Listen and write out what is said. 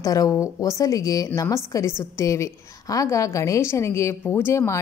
ನಂತರವೂ ಹೊಸಲಿಗೆ ನಮಸ್ಕರಿಸುತ್ತೇವೆ. ಆಗ ಗಣೇಶನಿಗೆ ಪೂಜೆ.